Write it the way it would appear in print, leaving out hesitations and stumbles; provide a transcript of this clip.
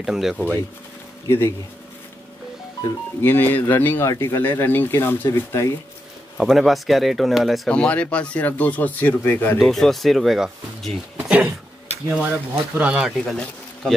Item देखो भाई, ये देखिए, ये रनिंग आर्टिकल है, रनिंग के नाम से बिकता है ये। अपने पास क्या रेट होने वाला है इसका? हमारे पास सिर्फ 280 रुपये का। 280 रुपये का जी। ये हमारा बहुत पुराना आर्टिकल है।